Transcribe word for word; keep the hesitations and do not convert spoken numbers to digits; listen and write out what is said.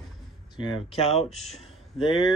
So you have a couch there.